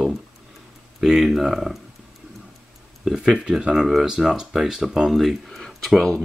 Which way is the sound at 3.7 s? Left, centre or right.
Centre.